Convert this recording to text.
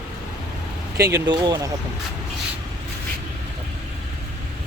เครื่องยนต์ดูโอนะครับผม